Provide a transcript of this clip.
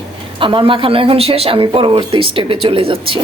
আমার মাখানো এখন শেষ, আমি পরবর্তী স্টেপে চলে যাচ্ছি।